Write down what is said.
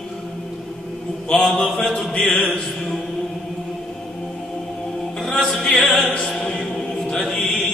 Упала в эту бездну, разверстую вдали.